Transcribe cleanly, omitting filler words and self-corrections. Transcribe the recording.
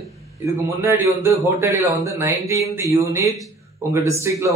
இதுக்கு முன்னாடி வந்து ஹோட்டலில் வந்து 19th unit உங்க டிஸ்ட்ரிக்ட்ல.